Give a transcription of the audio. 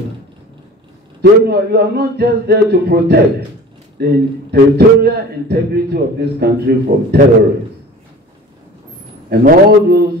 So you are not just there to protect the territorial integrity of this country from terrorists and all those.